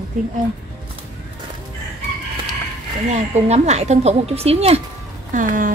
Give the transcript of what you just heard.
Thiên Ân. Cả nhà cùng ngắm lại thân thủ một chút xíu nha.